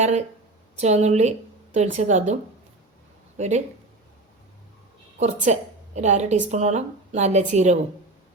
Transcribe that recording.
6 ചുവന്നുള്ളി തൊലിച്ചത് അതും ഒരു കുറച്ച് ഒരു അര ടീസ്പൂണോളം നല്ല ജീരകവും.